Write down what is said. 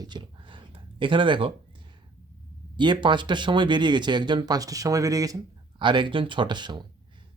হয়েছিল। এখানে দেখো, এ 5টার সময় বেরিয়ে গেছে, একজন 5টার সময় বেরিয়ে গেছেন আর একজন 6টার সময়।